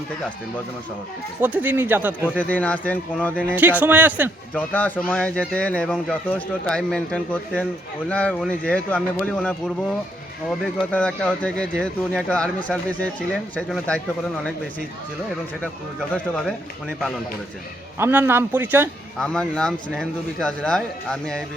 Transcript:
থেকে আসতেন, বর্ধমান শহর থেকে। প্রতিদিনই যাতায়াত করতেন? প্রতিদিন আসতেন, কোনো দিনই ঠিক সময়ে আসতেন? যথা সময়ে যেতেন এবং যথেষ্ট টাইম মেনটেন করতেন। উনি যেহেতু, আমি বলি ওনার পূর্ব অভিজ্ঞতার একটা হচ্ছে কি, যেহেতু উনি একটা আর্মি সার্ভিসে ছিলেন, সেই জন্য দায়িত্ব পালন অনেক বেশি ছিল এবং সেটা যথেষ্টভাবে উনি পালন করেছেন। আপনার নাম পরিচয়? আমার নাম স্নেহেন্দু বিকাশ রায়। আমি এই